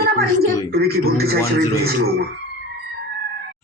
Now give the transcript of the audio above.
না পারেন যে তুমি কি বলতে চাইছো আমি বুঝেছি বৌমা।